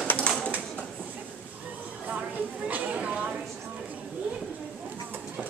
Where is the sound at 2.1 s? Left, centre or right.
Right.